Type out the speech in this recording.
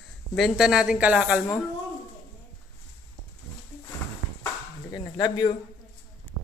Benta natin kalakal mo. Halika na. Love you.